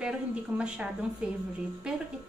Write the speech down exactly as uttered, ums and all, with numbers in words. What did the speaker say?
Pero hindi ko masyadong favorite. Pero ito,